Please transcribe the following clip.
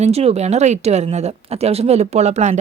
രൂപയാണ് റേറ്റ് വരുന്നത്. അത്യാവശ്യം വലുപ്പമുള്ള പ്ലാന്റ്.